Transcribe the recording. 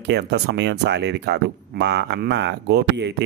ఎంత సమయం చాలేది కాదు. మా అన్న గోపి అయితే